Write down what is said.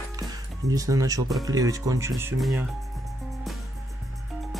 Единственное, начал проклеивать, кончились у меня.